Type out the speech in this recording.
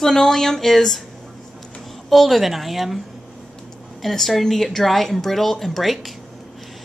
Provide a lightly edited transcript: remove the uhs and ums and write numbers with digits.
Linoleum is older than I am, and it's starting to get dry and brittle and break.